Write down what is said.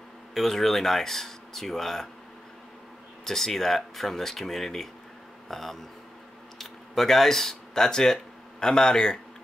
It was really nice to see that from this community. But guys, that's it. I'm out of here.